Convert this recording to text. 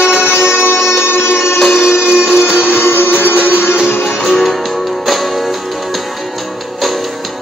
(no speech)